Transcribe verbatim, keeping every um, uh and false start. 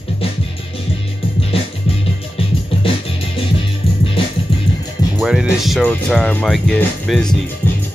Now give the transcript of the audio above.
When it is showtime, I get busy.